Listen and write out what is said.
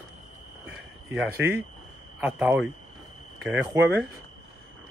Y así hasta hoy, que es jueves.